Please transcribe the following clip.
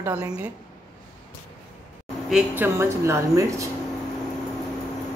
डालेंगे। 1 चम्मच लाल मिर्च।